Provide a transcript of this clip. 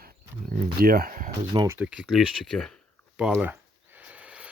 Є знову ж таки кліщики впали.